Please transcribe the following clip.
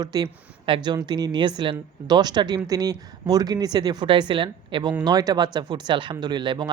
একজন তিনি নিয়েছিলেন, 10টা ডিম তিনি মুরগির নিচে দিয়ে ফুটাইছিলেন এবং 9টা বাচ্চা ফুটছে আলহামদুলিল্লাহ। এবং